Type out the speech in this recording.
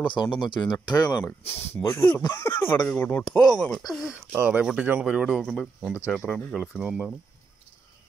സൗണ്ടെന്ന് വെച്ച് കഴിഞ്ഞാൽ ഠേ എന്നാണ്. ബാക്കിയുള്ള പടക്കം കൊണ്ടു ഠോ എന്നാണ്. ആ അതേ പൊട്ടിക്കാനുള്ള പരിപാടി നോക്കുന്നുണ്ട്. അവന്റെ ചേട്ടനാണ്, ഗൾഫിൽ നിന്ന് വന്നതാണ്.